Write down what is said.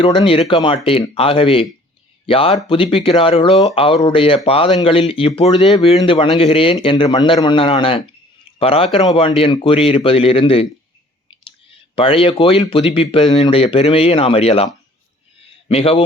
உயிருடன் இருக்க மாட்டேன். ஆகவே யார் புதுப்பிக்கிறார்களோ அவருடைய பாதங்களில் இப்பொழுதே வீழ்ந்து வணங்குகிறேன் என்று மன்னனான பராக்கிரம பாண்டியன் கூறியிருப்பதிலிருந்து பழைய கோயில் புதுப்பிப்பதனுடைய பெருமையை நாம் அறியலாம். மிகவும்.